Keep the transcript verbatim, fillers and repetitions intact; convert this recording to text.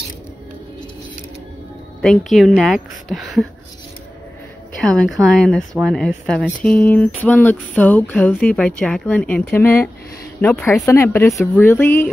Thank you, next. Calvin Klein, this one is seventeen. This one looks so cozy by Jaclyn Intimate. No price on it, but it's really,